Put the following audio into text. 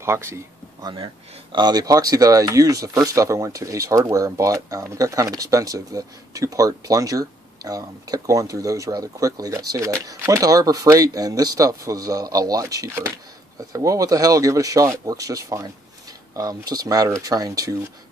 Epoxy on there. The epoxy that I used, the first stuff I went to Ace Hardware and bought, it got kind of expensive. The two-part plunger. Kept going through those rather quickly, got to say that. Went to Harbor Freight, and this stuff was a lot cheaper. I thought, well, what the hell, give it a shot. Works just fine. It's just a matter of trying to